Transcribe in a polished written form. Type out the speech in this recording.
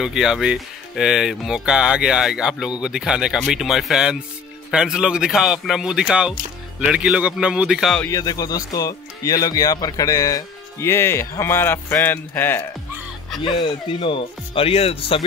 क्योंकि अभी मौका आ गया है आप लोगों को दिखाने का। Meet my fans. Fans लोग दिखाओ, अपना मुंह दिखाओ, लड़की लोग अपना मुंह दिखाओ। ये देखो दोस्तों, ये लोग यहाँ पर खड़े हैं, ये हमारा फैन है, ये तीनों और ये सभी।